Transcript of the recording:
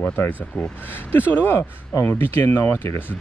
和対策を。で、それは、利権なわけです。